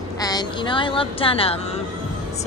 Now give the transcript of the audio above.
And you know I love denim. So